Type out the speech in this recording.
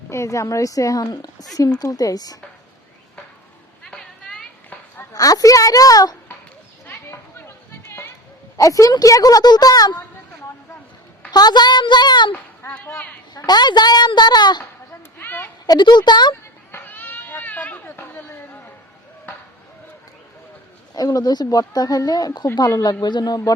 এই যে আমরা এসে এখন সিম তুলতে আইছি। আসি আইরো, এই সিম কি এগুলো তুলতাম? হ্যাঁ যাইয়াম যাইয়াম, এই যাইয়াম, দাঁড়া, এটি তুলতাম। এগুলো তো হচ্ছে ভর্তা খাইলে খুব ভালো লাগবে, এই জন্য।